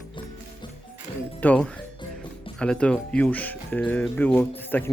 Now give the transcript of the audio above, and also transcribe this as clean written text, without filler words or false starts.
To, ale to już było z takim.